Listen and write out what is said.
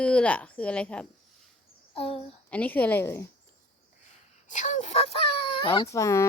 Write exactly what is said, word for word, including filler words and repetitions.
อล่ะ คืออะไรครับ เออ อันนี้คืออะไรเอ่ย ท้องฟ้าฟ้า ท้องฟ้า